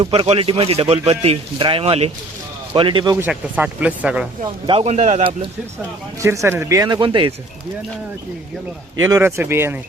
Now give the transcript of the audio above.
Super क्वालिटीमध्ये double पत्ती, dry माल आहे. क्वालिटी बघू शकता, 60+ सगळं. गाव कोणतं दादा आपलं? शिरसाने. बियाणं कोणतं यायचं? येलोराचं बियाणं आहे.